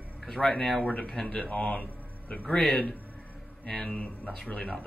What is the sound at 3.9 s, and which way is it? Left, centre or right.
Speech, centre.